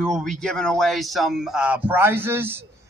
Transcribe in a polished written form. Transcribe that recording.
We will be giving away some prizes.